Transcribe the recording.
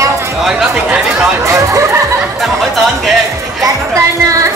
Rồi, đó Thiên Hạ biết rồi. Tao hỏi tên kìa. Dạ tên.